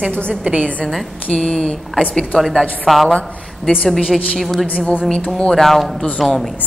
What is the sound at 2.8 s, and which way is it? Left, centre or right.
Speech, centre.